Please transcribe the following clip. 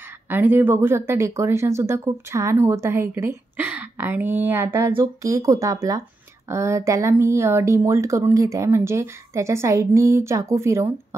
आणि तुम्ही बघू शकता डेकोरेशनसुद्धा खूप छान होत आहे इकडे. आणि आता जो केक होता आपला त्याला मी डिमोल्ड करून घेत आहे, म्हणजे त्याच्या साईडनी चाकू फिरवून.